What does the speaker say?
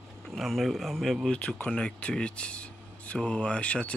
I'm able to connect to it, so I shut.